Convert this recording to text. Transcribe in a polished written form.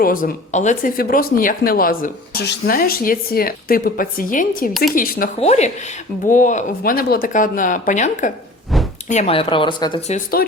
Але цей фіброз ніяк не лазив. Ж, знаєш, є ці типи пацієнтів психічно хворі, бо в мене була така одна панянка. Я маю право розказати цю історію.